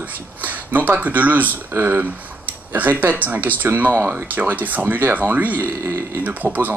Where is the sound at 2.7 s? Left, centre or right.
Right.